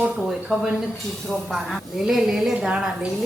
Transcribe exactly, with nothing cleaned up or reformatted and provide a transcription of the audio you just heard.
ખોટું હોય, ખબર નથી. ત્રોપા લે લે, લે લે, દાણા લઈ લે.